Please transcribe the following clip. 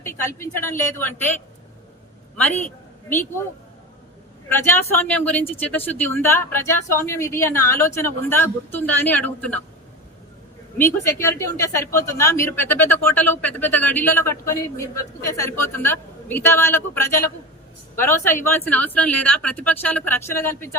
కల్పించడం లేదు అంటే మరి మీకు ప్రజాస్వామ్యం గురించి చిత్తశుద్ధి ఉందా? ప్రజాస్వామ్యం ఇది అన్న ఆలోచన ఉందా, గుర్తుందా అని అడుగుతున్నాం. మీకు సెక్యూరిటీ ఉంటే సరిపోతుందా? మీరు పెద్ద పెద్ద కోటలు, పెద్ద పెద్ద గడిలలో కట్టుకొని మీరు బతుకుతే సరిపోతుందా? మిగతా వాళ్లకు, ప్రజలకు భరోసా ఇవ్వాల్సిన అవసరం లేదా? ప్రతిపక్షాలకు రక్షణ కల్పించాల్సిన